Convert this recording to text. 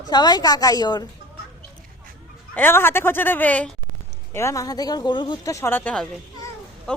সবাই কাকাই ওর। এরকম হাতে খোঁচা দেবে। এবার মাথা থেকে ওর গরুর ভূতটা সরাতে হবে। ওর।